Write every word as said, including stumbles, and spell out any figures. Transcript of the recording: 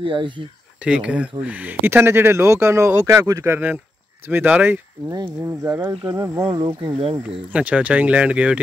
आई सी। ठीक है। थोड़ी। इत्थै ने जेह्ड़े लोक न, ओह् क्या कुछ करने न? जमींदार ही? नहीं, जमींदारा भी करने, बहुत लोग इंग्लैंड गए। अच्छा अच्छा इंग्लैंड गए।